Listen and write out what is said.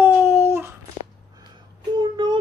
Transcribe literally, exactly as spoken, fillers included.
Oh no.